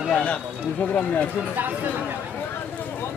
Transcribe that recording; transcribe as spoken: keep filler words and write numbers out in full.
দুশো গ্রাম নিয়ে আসুন।